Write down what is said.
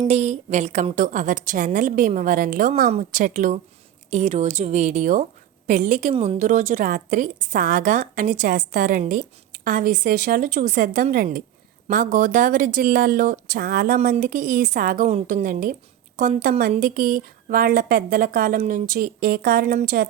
అండి, welcome to our channel భీమవరంలో మా ముచ్చట్లు. ఈరోజు వీడియో పెళ్ళికి ముందు రోజు రాత్రి సాగా అని చేస్తారండి. ఆ విశేషాలు చూసేద్దాం రండి. మా గోదావరి జిల్లాల్లో చాలామందికి ఈ సాగ ఉంటుందండి. కొంతమందికి వాళ్ళ పెద్దల కాలం నుంచి ఏ కారణం చేత.